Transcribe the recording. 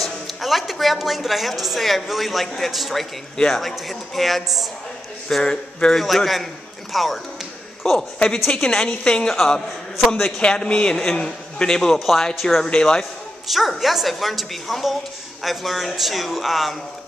I like the grappling, but I have to say I really like that striking. Yeah. I like to hit the pads. Very, very good. Feel like I'm empowered. Cool. Have you taken anything from the academy and been able to apply it to your everyday life? Sure, yes. I've learned to be humbled. I've learned to